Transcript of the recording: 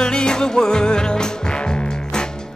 Believe a word.